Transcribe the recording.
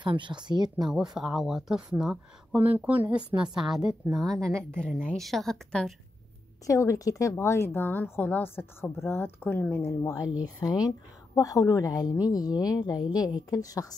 نفهم شخصيتنا وفق عواطفنا، ومنكون قسنا سعادتنا لنقدر نعيشها أكتر. تلاقوا بالكتاب أيضا خلاصة خبرات كل من المؤلفين وحلول علمية ليلاقي كل شخص.